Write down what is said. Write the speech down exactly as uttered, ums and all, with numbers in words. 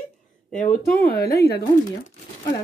Et autant, euh, là, il a grandi. Hein. Oh la